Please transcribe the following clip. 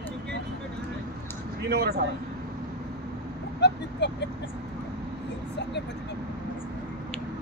3 over 18।